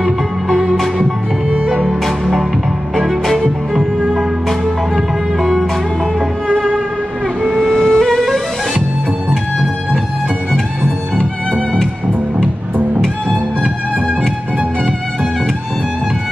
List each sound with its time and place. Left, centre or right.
0.0 s music: centre
3.1 s music: centre
5.4 s music: centre
7.7 s music: centre
13.3 s music: right